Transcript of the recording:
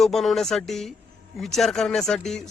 बनवण्यासाठी, विचार करण्यासाठी.